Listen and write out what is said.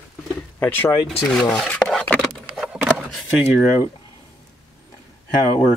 I tried to figure out how it works.